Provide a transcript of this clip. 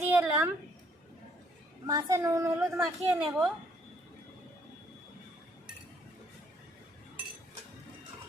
দিয়ে এলাম। মাছে নুন হলুদ মাখিয়ে নেব।